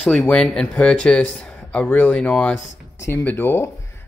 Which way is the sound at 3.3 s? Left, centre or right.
Left.